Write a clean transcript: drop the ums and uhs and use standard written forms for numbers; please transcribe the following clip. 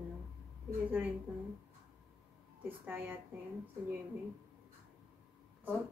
Ano? Sige sa rin ko. Tista yata yun sa GMA. Oh?